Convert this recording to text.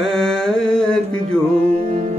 একজন।